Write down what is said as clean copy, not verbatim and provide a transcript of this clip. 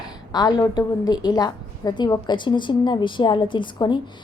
ఆ లోటు ఉంది, ఇలా ప్రతి ఒక్క చిన్న చిన్న విషయాలు తెలుసుకొని.